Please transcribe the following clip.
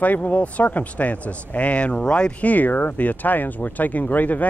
Favorable circumstances. And right here, the Italians were taking great advantage.